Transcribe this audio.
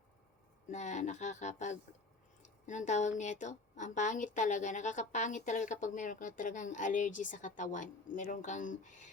Na nakakapag, anong tawag nito? Ang pangit talaga, nakakapangit talaga kapag meron ka talagang allergy sa katawan. Meron kang